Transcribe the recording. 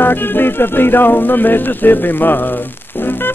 Jockeys beat their feet on the Mississippi mud.